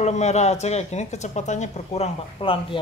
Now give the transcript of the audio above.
Kalau merah aja kayak gini kecepatannya berkurang Pak, pelan dia.